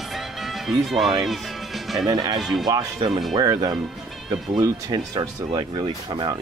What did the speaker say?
These lines, and then as you wash them and wear them, the blue tint starts to like really come out.